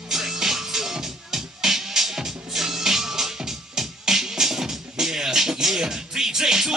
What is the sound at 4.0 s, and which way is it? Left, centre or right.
Speech, centre.